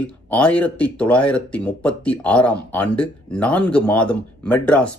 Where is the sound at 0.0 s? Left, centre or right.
Centre.